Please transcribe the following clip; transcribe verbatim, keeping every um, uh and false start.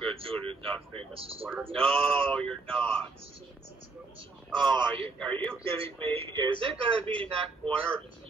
Gonna do it in that famous corner. No, you're not. Oh, are you, are you kidding me? Is it gonna be in that corner?